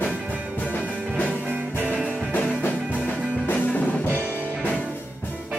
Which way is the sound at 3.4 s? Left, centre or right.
Left.